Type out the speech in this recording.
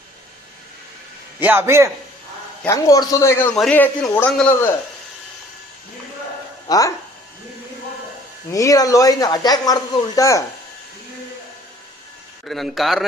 ಏ ಅಭಿ, ಹೆಂಗ್ ಓಡ್ಸೋದ ಈಗ? ಅದು ಮರಿ ಐತಿನ, ಓಡಂಗಿಲ್ಲ ಅದು. ಆ ನೀರಲ್ಲೋ, ಇನ್ನು ಅಟ್ಯಾಕ್ ಮಾಡ್ತದ ಉಲ್ಟಾ. ನನ್ನ ಕಾರ್ನ.